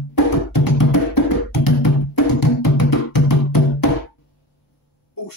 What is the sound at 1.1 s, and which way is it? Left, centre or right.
Music, left.